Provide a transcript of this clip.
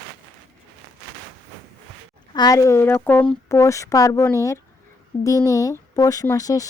আর এরকম পৌষ পার্বণের দিনে, পৌষ মাসের।